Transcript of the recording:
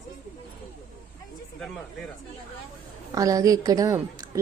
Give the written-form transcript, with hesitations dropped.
అలాగే ఇక్కడ.